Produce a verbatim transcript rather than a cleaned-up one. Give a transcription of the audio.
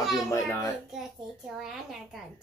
People might not.